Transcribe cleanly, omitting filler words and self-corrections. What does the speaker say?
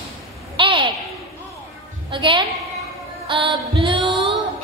Egg. Again, a blue.